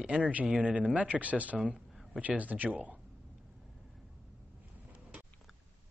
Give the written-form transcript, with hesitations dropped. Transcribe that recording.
The energy unit in the metric system, which is the joule.